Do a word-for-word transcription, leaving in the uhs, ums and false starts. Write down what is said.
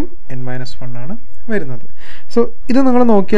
N minus one ആണ് വരുന്നത്. So ഇത് നിങ്ങൾ നോക്കിയാൽ.